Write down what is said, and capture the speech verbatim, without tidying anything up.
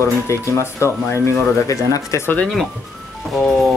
ころ見ていきますと、前身頃だけじゃなくて袖にも。